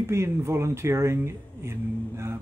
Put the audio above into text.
Been volunteering in